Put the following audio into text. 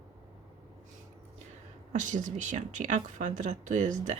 Aż się zwiesiłam, czyli a kwadrat, tu jest d.